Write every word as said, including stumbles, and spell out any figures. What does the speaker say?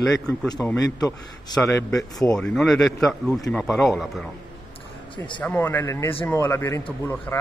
Lecco in questo momento sarebbe fuori. Non è detta l'ultima parola però. Sì, siamo nell'ennesimo labirinto burocratico.